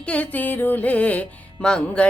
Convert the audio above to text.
సిరులే మంగళ.